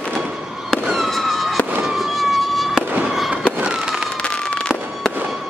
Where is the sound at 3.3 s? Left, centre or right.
Right.